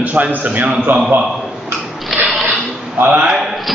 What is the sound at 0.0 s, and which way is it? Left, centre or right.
Speech, right.